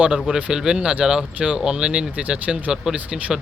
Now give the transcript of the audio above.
Order করে ফেলবেন। আর যারা হচ্ছে অনলাইনে নিতে চাচ্ছেন ঝটপট স্ক্রিনশট।